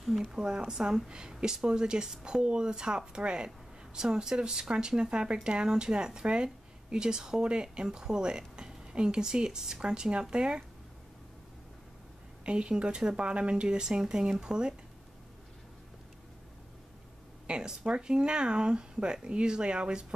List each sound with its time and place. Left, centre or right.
0.3 s speech: centre
12.4 s speech: centre
17.5 s speech: centre